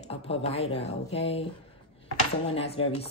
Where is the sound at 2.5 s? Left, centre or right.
Centre.